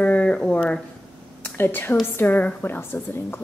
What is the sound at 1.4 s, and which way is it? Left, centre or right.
A woman's voice, left.